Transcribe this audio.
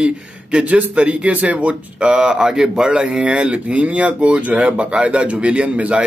कि जिस तरीके से वो आगे बढ़ रहे हैं, लिथुआनिया को जो है बाकायदा जावेलिन मिसाइल।